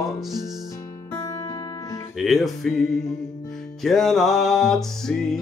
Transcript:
If he cannot see.